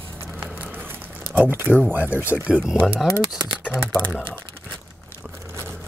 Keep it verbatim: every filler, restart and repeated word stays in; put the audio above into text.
Hope your weather's a good one. Ours is kind of on a